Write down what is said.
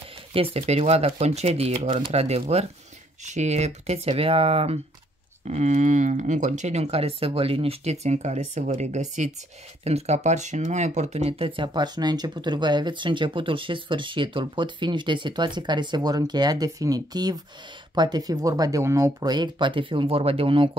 Este perioada concediilor, într-adevăr, și puteți avea un concediu în care să vă liniștiți, în care să vă regăsiți, pentru că apar și noi oportunități, apar și noi începuturi, voi aveți și începutul și sfârșitul. Pot fi niște situații care se vor încheia definitiv, poate fi vorba de un nou proiect, poate fi vorba de un nou